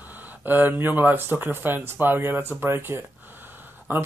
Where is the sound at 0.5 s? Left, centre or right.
Right.